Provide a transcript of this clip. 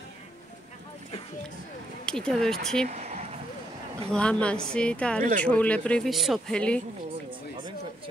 კიდევ ერთი ლამაზი და არაჩვეულებრივი სოფელი.